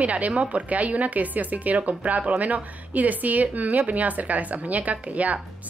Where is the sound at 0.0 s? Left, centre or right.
Right.